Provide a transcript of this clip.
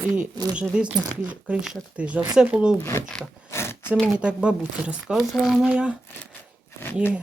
І у железних кришок теж. А все було в бочках. Це мені так бабуся розказувала моя. І